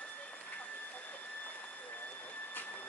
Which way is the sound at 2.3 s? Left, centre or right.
Left.